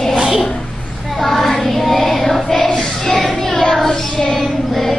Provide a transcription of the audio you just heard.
Funny little fish in the ocean blue.